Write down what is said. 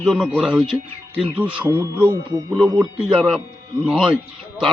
জন্য করা হয়েছে, কিন্তু সমুদ্র উপকূলবর্তী যারা নয়।